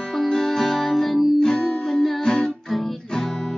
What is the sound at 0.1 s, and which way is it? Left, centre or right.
Music, centre.